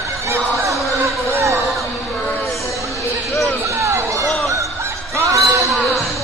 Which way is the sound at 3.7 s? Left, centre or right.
Right.